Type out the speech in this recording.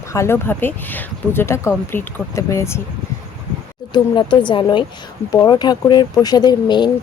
ভালোভাবে পুজোটা কমপ্লিট করতে পেরেছি। তো তোমরা তো জানোই বড় ঠাকুরের প্রসাদের মেন।